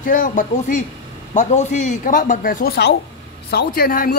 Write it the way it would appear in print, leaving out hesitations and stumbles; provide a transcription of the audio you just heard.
Chế bật oxy. Bật oxy các bác bật về số 6, 6 trên 20.